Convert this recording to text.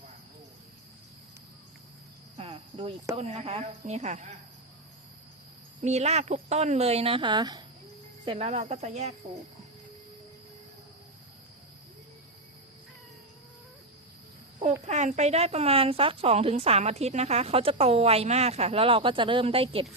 ดูอีกต้นนะคะ นี่ค่ะ มีรากทุกต้นเลยนะคะ เสร็จแล้วเราก็จะแยกปลูก ปลูกผ่านไปได้ประมาณสัก2-3 อาทิตย์นะคะ เขาจะโตไวมากค่ะ แล้วเราก็จะเริ่มได้เก็บ